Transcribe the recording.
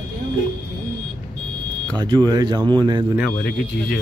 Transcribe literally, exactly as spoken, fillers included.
काजू है, जामुन है, दुनिया भर की चीज़ें।